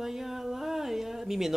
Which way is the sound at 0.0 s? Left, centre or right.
Centre.